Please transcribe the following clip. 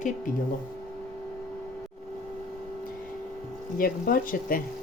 Кипіло. Як бачите,